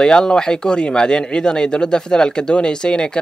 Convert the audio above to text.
Odayaalna waxay ka hor yimaadeen ciidan ay dowladda federaalka doonaysay inay ka.